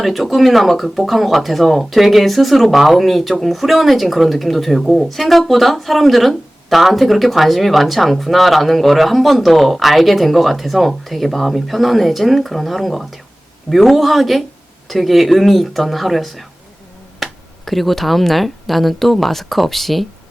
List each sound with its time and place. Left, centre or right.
0.0 s speech: centre